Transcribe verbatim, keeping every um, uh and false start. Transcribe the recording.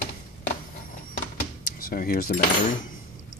So here's the battery.